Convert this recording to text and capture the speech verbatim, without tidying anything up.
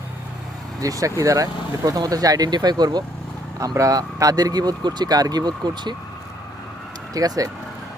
জিনিসটা কী দাঁড়ায় যে প্রথমত যে আইডেন্টিফাই করব আমরা কাদের গিবত করছি, কার গিবত করছি, ঠিক আছে।